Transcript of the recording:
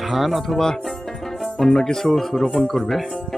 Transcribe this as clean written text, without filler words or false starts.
ধান অথবা অন্য কিছু রোপণ করবে।